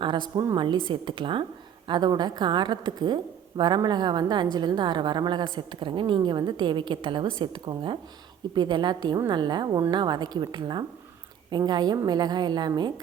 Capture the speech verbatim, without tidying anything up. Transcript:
அரை ஸ்பூன் மல்லி சேர்த்துக்கலாம். அதோட காரத்துக்கு வரமிளகாய் வந்து அஞ்சுலேருந்து ஆறு வரமிளகாய் சேர்த்துக்கிறேங்க. நீங்கள் வந்து தேவைக்கேற்ற அளவு சேர்த்துக்கோங்க. இப்போ இது எல்லாத்தையும் நல்லா ஒன்றா வதக்கி விட்டுடலாம். வெங்காயம் மிளகாய் எல்லாமே.